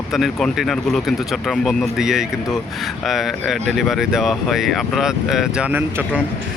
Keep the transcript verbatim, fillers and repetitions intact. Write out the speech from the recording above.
রপ্তানির কন্টেনারগুলো কিন্তু চট্টগ্রাম বন্দর দিয়েই কিন্তু ডেলিভারি দেওয়া হয়। আপনারা জানেন, চট্টগ্রাম।